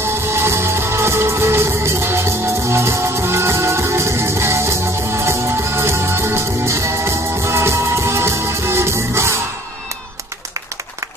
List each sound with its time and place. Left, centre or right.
0.0 s music: right